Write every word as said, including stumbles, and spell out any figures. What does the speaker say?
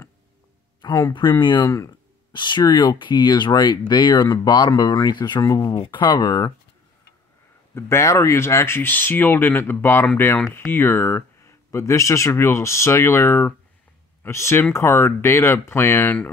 Home Premium serial key is right there on the bottom of it underneath this removable cover. The battery is actually sealed in at the bottom down here, but this just reveals a cellular, a SIM card data plan.